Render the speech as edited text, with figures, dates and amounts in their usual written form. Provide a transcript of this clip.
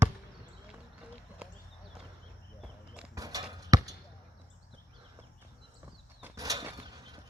Yeah, I lucky. Yeah.